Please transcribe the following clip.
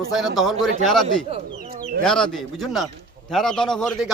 দখল গরি ঠেয়ারা দি, ঠেয়ারা দি, বুঝুন না? ঠেয়ারা দনর ফরদি।